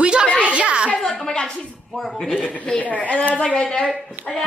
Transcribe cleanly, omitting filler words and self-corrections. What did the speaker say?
We talked, yeah. You guys were like, oh my god, she's horrible. We hate her. And then I was like right there.